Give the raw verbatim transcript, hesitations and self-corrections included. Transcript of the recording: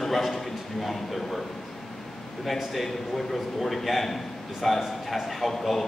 A rush to continue on with their work. The next day, the boy grows bored again, decides to test how gullible.